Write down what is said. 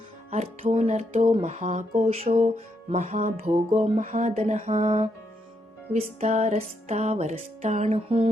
ಅರ್ಥೋನರ್ಥೋ ಮಹಾಕೋಶೋ ಮಹಾಭೋಗೋ ಮಹಾಧನಃ. ವಿಸ್ತಾರಸ್ಥಾವರಸ್ಥಾಣುಃ.